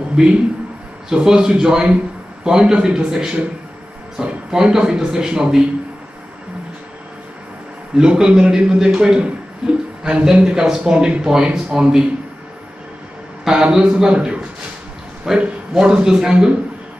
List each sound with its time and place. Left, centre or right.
0.1 s a man's voice: centre
7.9 s a man's voice: centre
13.5 s a man's voice: centre